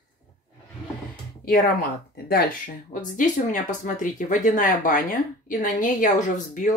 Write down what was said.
И ароматный. Дальше. Вот здесь у меня, посмотрите, водяная баня. И на ней я уже взбила.